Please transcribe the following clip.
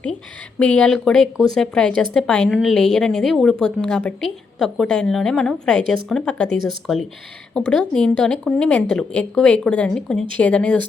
మిరియాలు కూడా ఎక్కువసేపు ఫ్రై చేస్తే పైన ఉన్న లేయర్ అనేది ఊడిపోతుంది కాబట్టి తక్కువ టైంలోనే మనం ఫ్రై చేసుకుని పక్క తీసేసుకోవాలి. ఇప్పుడు దీంతోనే కొన్ని మెంతులు, ఎక్కువ వేయకూడదండి, కొంచెం చేదు అనేది.